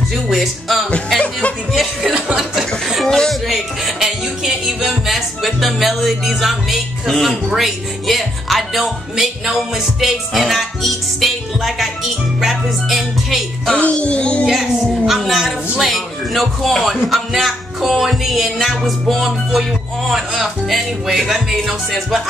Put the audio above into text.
Jewish, and then we get on the Drake, and you can't even mess with the melodies I make, 'cause I'm great. Yeah, I don't make no mistakes, and I eat steak like I eat rappers and cake. Yes, I'm not a flake, no corn. I'm not corny, and I was born before you were on. Anyways, that made no sense, but.